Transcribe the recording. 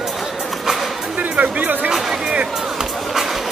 흔들리지 말고 밀어, 새우 빼게.